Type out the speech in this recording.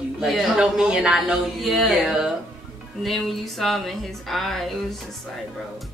Like, you know me and I know you. Yeah. And then when you saw him in his eye, it was just like, bro.